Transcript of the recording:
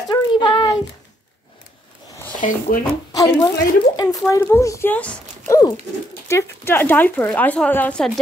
Mystery bag. Penguin. Penguin. Inflatable? Inflatables, yes. Ooh, dip diaper. I thought that said.